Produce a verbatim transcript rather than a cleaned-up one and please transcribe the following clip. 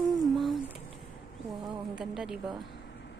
Mountain. Wow, ang ganda, di ba?